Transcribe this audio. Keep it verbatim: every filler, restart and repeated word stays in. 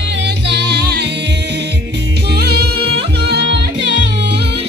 Awezaye.